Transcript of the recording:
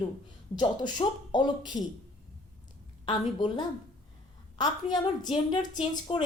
যত সব অলক্ষী। আমি বললাম, আপনি আমার জেন্ডার চেঞ্জ করে।